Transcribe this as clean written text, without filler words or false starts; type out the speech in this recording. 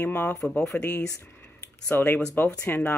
Off with both of these. So they was both $10.